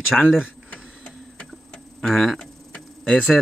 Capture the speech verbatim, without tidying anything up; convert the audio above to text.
Chandler. Ajá. Ese.